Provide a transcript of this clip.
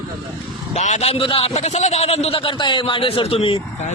दादा दुधा, आता कशाला दादा दुधा करताय मांडे सर तुम्ही?